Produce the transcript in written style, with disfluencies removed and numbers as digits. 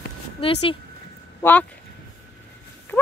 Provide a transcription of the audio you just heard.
Lucy, walk. Come